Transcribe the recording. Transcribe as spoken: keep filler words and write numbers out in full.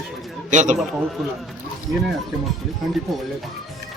ತೀರ್ಥ. Powerful. ಏನೇ ಹರಕೆ ಮಾಡ್ಕೊಳ್ಳಿ, ಖಂಡಿತ ಒಳ್ಳೇದಾಗುತ್ತೆ.